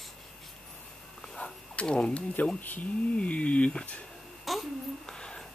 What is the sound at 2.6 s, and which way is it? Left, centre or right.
Speech, left.